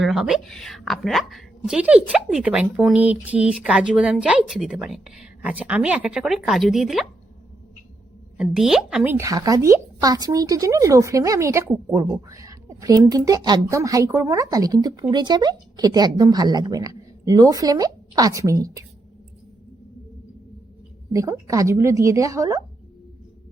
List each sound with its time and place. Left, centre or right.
0.0 s speech: centre
8.4 s a woman's voice: centre
21.1 s a woman's voice: centre